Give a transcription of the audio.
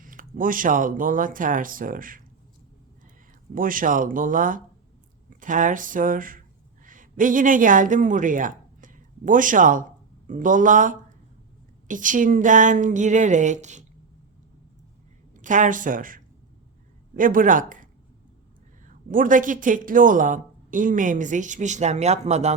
Boşal, dola, ters ör. Boşal, dola, ters ör. Ve yine geldim buraya. Boşal, dola, içinden girerek ters ör ve bırak. Buradaki tekli olan ilmeğimizi hiçbir işlem yapmadan.